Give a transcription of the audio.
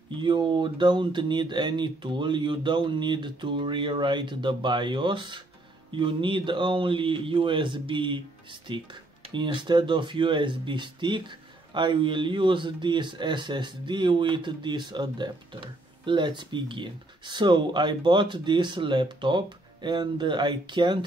You don't need any tool, you don't need to rewrite the BIOS, you need only USB stick. Instead of USB stick, I will use this SSD with this adapter. Let's begin. So I bought this laptop and I can't